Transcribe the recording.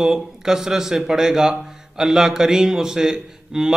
कसरत से पढ़ेगा, अल्लाह करीम उसे।